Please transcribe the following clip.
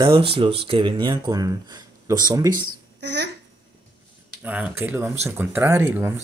Los que venían con los zombies. Ajá. Ah, ok, los vamos a encontrar y los vamos.